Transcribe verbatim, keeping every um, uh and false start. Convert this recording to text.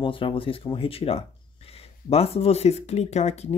Mostrar a vocês como retirar. Basta vocês clicar aqui.